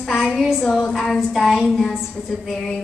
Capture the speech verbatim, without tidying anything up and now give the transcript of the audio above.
Five years old, I was diagnosed with a very